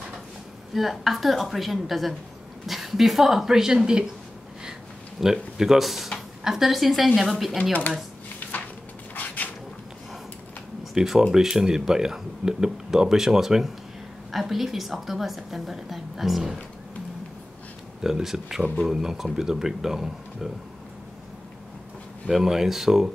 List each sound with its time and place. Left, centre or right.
0.7 s a woman's voice: centre
5.2 s a woman's voice: centre
9.1 s a sound: left
11.0 s a woman's voice: centre
18.0 s speech: centre
22.3 s speech: centre